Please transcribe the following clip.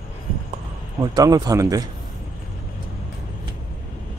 뭘 딴 걸 파는데?